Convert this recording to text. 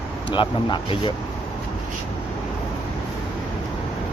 รับน้ำหนักได้เยอะ